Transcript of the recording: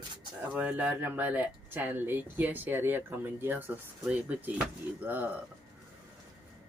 അപ്പോൾ എല്ലാവരും നമ്മളെ ചാനൽ ലൈക്ക് ചെയ്യുക, ഷെയർ ചെയ്യുക, കമൻറ്റ് ചെയ്യുക, സബ്സ്ക്രൈബ് ചെയ്യുക.